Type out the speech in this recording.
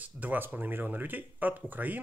2,5 миллиона людей от Украины.